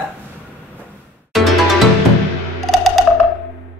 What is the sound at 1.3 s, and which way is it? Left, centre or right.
Music, centre.